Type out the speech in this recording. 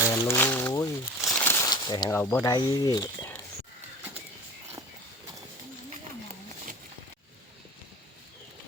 นโอ้ย แต่แหงเอาบ่ได้